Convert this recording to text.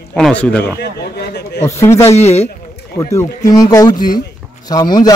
କ'ଣ ଅସୁବିଧା? କ'ଣ ଅସୁବିଧା? ଇଏ ଗୋଟେ ଉକ୍ତି ମୁଁ କହୁଛି, ସାମୁ।